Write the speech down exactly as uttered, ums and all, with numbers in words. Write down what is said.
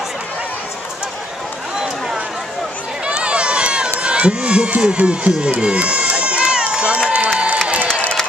Fans, let's hear it for the cheerleaders. So much more happier.